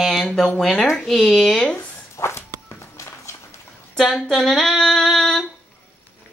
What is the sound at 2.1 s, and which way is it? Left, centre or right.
Walk, left.